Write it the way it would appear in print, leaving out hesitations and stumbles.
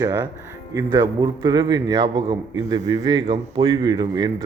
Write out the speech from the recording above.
இந்த முற்பிறவி ஞாபகம், இந்த விவேகம் போய்விடும் என்று.